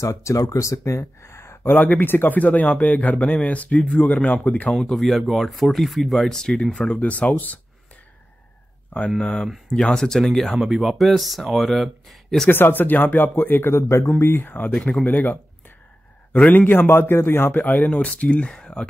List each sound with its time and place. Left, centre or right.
0.0 s speech: left
1.6 s speech: left
4.9 s speech: centre; by 7.6 s left
9.2 s speech: centre
12.4 s a man's voice: left
16.3 s a man's voice: left